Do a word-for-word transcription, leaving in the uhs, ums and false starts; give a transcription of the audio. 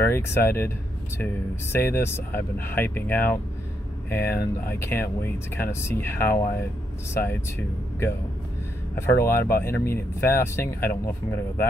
Very excited to say this. I've been hyping out and I can't wait to kind of see how I decide to go. I've heard a lot about intermittent fasting. I don't know if I'm gonna go that